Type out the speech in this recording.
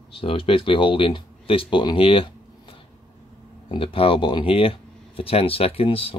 So it's basically holding this button here and the power button here for 10 seconds.